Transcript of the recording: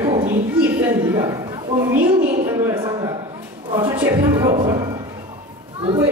扣题一分一个，我明明填对了三个，老师却偏不给我分。不会。